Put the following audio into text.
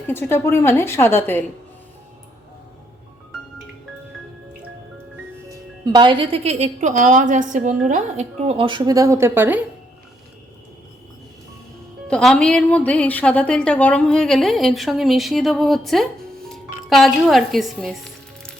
কিছুটা পরিমাণে সাদা তেল। বাইরে থেকে একটু আওয়াজ আসছে বন্ধুরা, একটু অসুবিধা হতে পারে। তো আমি এর মধ্যে এই সাদা তেলটা গরম হয়ে গেলে এর সঙ্গে মিশিয়ে দেবো হচ্ছে কাজু আর কিশমিশ।